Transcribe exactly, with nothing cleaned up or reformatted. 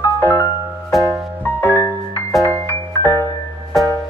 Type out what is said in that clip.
(no speech)